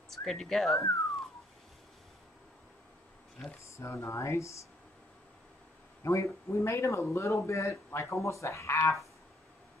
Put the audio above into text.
It's good to go. That's so nice. And we made them a little bit, like almost a half.